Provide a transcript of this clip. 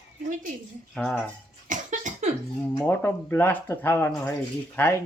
હા, મોટો બ્લાસ્ટ થવાનો હોય જે થાય.